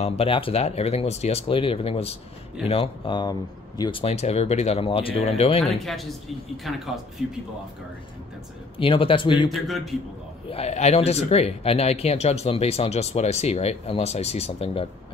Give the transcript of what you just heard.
But after that, everything was de-escalated. Everything was, you know, you explained to everybody that I'm allowed to do what I'm doing. Kind of catches, you kind of caught a few people off guard. I think that's it. You know, but that's where they're good people, though. I don't disagree, and I can't judge them based on just what I see, right? Unless I see something that